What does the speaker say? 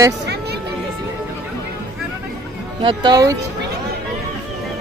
No touch.